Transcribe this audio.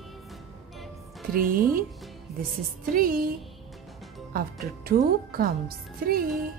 3. This is 3. After 2 comes 3.